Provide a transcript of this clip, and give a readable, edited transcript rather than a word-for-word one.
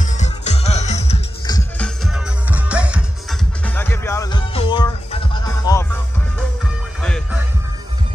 I give y'all a little tour of the